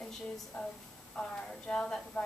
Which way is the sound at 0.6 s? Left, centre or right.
Centre.